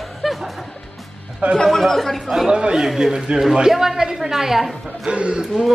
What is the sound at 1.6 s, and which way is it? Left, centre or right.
Speech, centre.